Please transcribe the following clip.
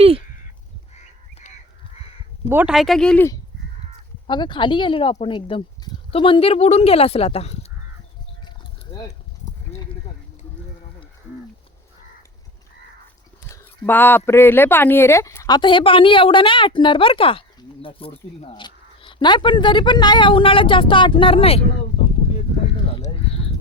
बोट आहे का गेली? अगं, खाली गेलेलो आपण एकदम. तो मंदिर बुडून गेला असेल आता. बाप रे, लय पाणी आहे रे. आता हे पाणी एवढं नाही आटणार बर का. नाही, सोडतील ना. नाही, पण तरी पण नाही, या उन्हाळ्यात जास्त आटणार नाही. संपून एक महिना झालाय.